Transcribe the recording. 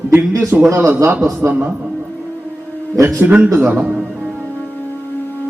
दिंडी सोहळ्याला जात असताना ॲक्सिडेंट झाला.